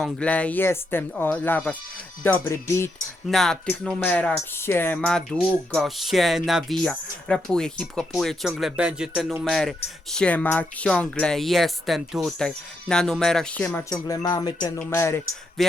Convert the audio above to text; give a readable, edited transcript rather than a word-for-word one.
Ciągle jestem dla was dobry beat na tych numerach, siema, długo się nawija. Rapuję, hip-hopuję, ciągle będzie te numery. Siema, ciągle jestem tutaj na numerach, siema, ciągle mamy te numery.